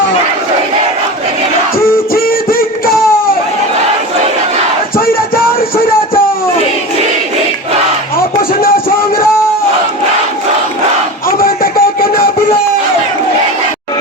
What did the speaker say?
ছি ছি ধিক্কার, স্বৈরাচার স্বৈরাচার, আপোষ না সংগ্রাম, আমার টাকা কেনা বুলেট।